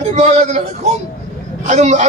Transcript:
கண்டிப்பாக அது நடக்கும். அது.